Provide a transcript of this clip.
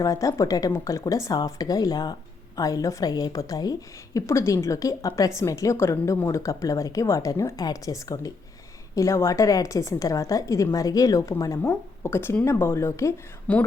తర్వాత పొటాటో ముక్కలు కూడా సాఫ్ట్గా ఇలా ఆయిల్లో ఫ్రై అయిపోతాయి. ఇప్పుడు దీంట్లోకి అప్రాక్సిమేట్లీ ఒక 2-3 కప్పుల వరకు వాటర్ని యాడ్ చేసుకోండి. ఇలా వాటర్ యాడ్ చేసిన తర్వాత ఇది మరిగే లోపు మనము ఒక చిన్న బౌల్లోకి 3